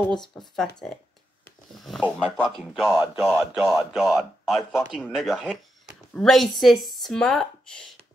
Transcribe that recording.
Was pathetic. Oh my fucking god, god, god, god. I fucking nigga hate. Racist much?